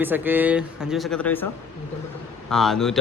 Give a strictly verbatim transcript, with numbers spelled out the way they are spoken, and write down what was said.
പൈസക്ക് അഞ്ച് പൈസക്ക് എത്ര പൈസ? ആ, നൂറ്റി.